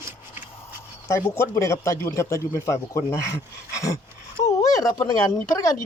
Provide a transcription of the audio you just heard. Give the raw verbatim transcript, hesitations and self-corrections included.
ฝ่ายบุคคลผู้ใดครับตายูนครับตายูนเป็นฝ่ายบุคคลนะ โอ้ยรับพนักงานมีพนักงานดี